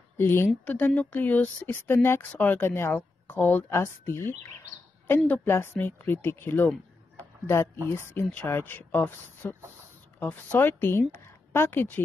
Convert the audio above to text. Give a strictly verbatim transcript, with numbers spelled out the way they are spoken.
Linked to the nucleus is the next organelle called as the endoplasmic reticulum that is in charge of, of sorting, packaging,